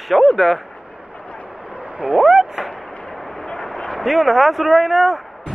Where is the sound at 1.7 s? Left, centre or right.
Right.